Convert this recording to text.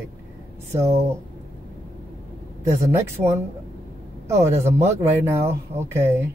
So there's the next one. Oh, there's a mug right now. Okay.